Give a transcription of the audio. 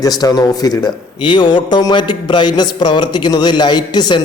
Just ഒന്ന് of ചെയ്തിടുക. ഈ automatic brightness പ്രവർത്തിക്കുന്നത് ലൈറ്റ്.